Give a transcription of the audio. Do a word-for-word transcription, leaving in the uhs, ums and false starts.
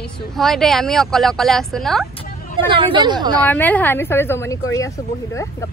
হয় দেই, আমি অকলে অকলে আছো ন, নৰ্মেল হয়। আমি চবে জমনি কৰি আছো বহি লৈ।